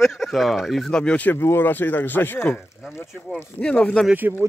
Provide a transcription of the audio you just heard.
Tak, i w namiocie było raczej tak rzeźko. Nie, w namiocie było. Nie no, w namiocie było.